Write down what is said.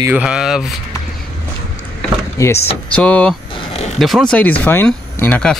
You have, yes, so the front side is fine, inakaa.